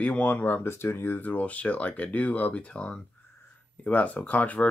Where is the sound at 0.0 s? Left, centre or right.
Left.